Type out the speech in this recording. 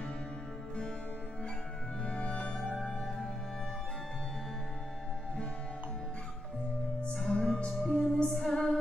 It's hard to be in this house.